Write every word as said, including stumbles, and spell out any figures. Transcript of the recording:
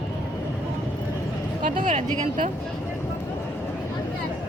কত করে জিজ্ঞেন তো?